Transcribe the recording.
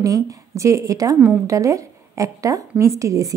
যে এটা মুগ ডালের একটা মিষ্টি রেসিপি।